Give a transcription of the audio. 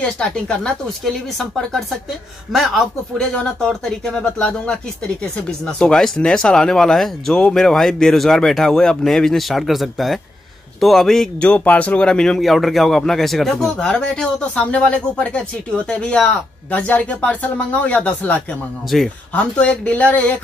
Starting करना तो उसके लिए भी संपर्क कर सकते हैं। मैं आपको पूरे जो है ना तौर तरीके में बतला दूंगा किस तरीके से बिजनेस। तो गाइस नए साल आने वाला है, जो मेरा भाई बेरोजगार बैठा हुआ है अब नए बिजनेस स्टार्ट कर सकता है। तो अभी जो पार्सल वगैरह मिनिमम ऑर्डर क्या होगा अपना, कैसे करते हैं? देखो घर बैठे हो तो सामने वाले के ऊपर कैपेसिटी होते है भैया, 10,000 के पार्सल मंगाओ या 10 लाख के मंगाओ जी। हम तो एक डीलर है, एक।